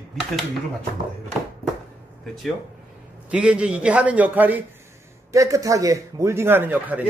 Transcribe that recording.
밑에서 위로 맞춥니다. 이렇게 됐지요? 이게 이제 이게 하는 역할이 깨끗하게 몰딩하는 역할이에요.